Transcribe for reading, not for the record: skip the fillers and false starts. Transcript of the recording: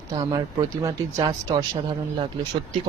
তা আমার প্রতিমাটি জাস্ট অসাধারণ লাগলো সত্যি।